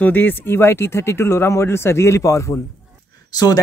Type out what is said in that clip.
So these EYT32 LoRa modules are really powerful. So